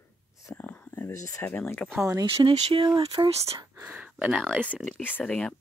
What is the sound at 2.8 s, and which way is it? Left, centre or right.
Speech, right.